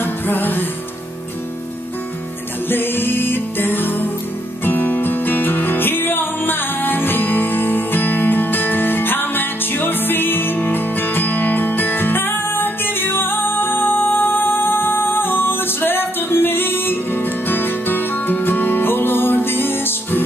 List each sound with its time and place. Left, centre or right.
0.0 s music: left
2.7 s music: left